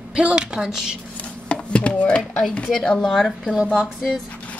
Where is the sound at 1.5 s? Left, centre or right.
Left.